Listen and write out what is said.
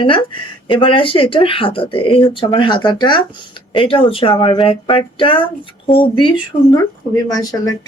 না। এবার আসি এটার হাতাতে। এই হচ্ছে আমার হাতাটা, এটা হচ্ছে আমার ব্যাক পার্টটা। খুবই সুন্দর, খুবই মাশাআল্লাহ।